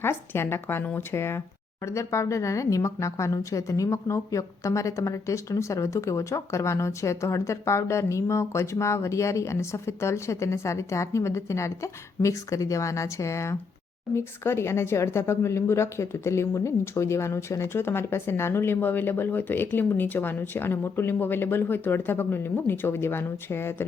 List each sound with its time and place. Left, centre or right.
0.0 s a woman's voice: left